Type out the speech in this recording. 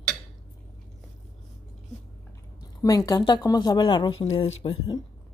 Me encanta cómo sabe el arroz un día después, ¿eh?